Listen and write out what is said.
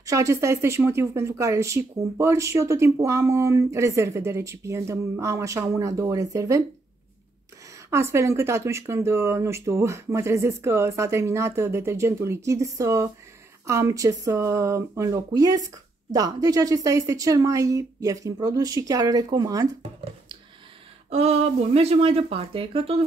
Și acesta este și motivul pentru care îl și cumpăr și eu tot timpul am rezerve de recipient, am așa una, două rezerve, astfel încât atunci când, nu știu, mă trezesc că s-a terminat detergentul lichid, să am ce să înlocuiesc. Da, deci acesta este cel mai ieftin produs și chiar îl recomand. Bun, mergem mai departe, că tot